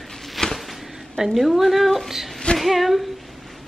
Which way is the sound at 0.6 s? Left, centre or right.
Centre.